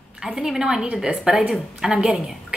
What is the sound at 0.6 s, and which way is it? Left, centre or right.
A woman's voice, centre.